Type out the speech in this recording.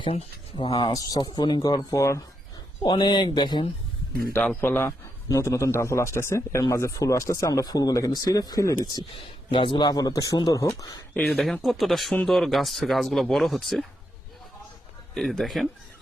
দেখেন soft pruning করার পর অনেক দেখেন ডালপালা, নতুন নতুন ডালপালা আসতেছে, এর মাঝে ফুল আসতেছে। আমরা ফুলগুলো কিন্তু ছিঁড়ে ফেলে দিচ্ছি। গাছগুলো আপাতত সুন্দর হোক। এই যে দেখেন কতটা সুন্দর গাছগুলো বড় হচ্ছে। এই যে দেখেন।